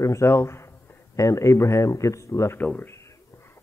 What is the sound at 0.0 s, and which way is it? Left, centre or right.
Speech, left.